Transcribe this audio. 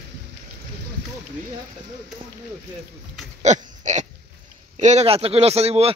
E aí, Gagá, tranquilo, tá de boa?